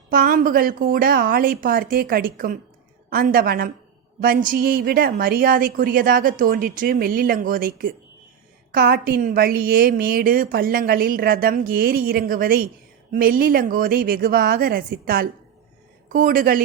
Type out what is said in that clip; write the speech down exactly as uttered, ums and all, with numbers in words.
பாம்புகள் கூட ஆளை பார்த்தே கடிக்கும் அந்த வனம் வஞ்சியை விட மரியாதைக்குரியதாக தோன்றிற்று மெல்லிளங்கோதைக்கு. காட்டின் வழியே மேடு பள்ளங்களில் ரதம் ஏறி இறங்குவதை மெல்லிளங்கோதை வெகுவாக ரசித்தாள். கூடுகளில்.